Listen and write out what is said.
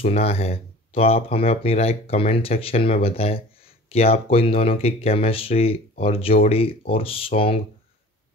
सुना है। तो आप हमें अपनी राय कमेंट सेक्शन में बताएं कि आपको इन दोनों की केमिस्ट्री और जोड़ी और सॉन्ग।